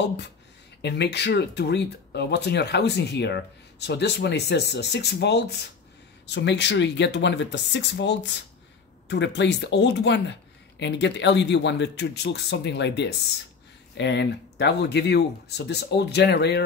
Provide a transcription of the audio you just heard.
And make sure to read what's on your housing here. So this one, it says 6 volts. So make sure you get the one with the 6 volts to replace the old one, and get the LED one which looks something like this. And that will give you, so this old generator.